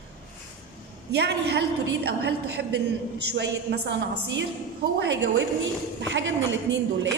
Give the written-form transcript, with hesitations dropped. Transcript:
يعني هل تريد أو هل تحب شوية مثلا عصير؟ هو هيجاوبني بحاجة من الاثنين دول.